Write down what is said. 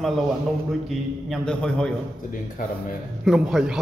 Marshmallow អានំដូចគេញ៉ាំទៅហុយហុយហ៎ ស្តៀង caramel។ នំហុយ។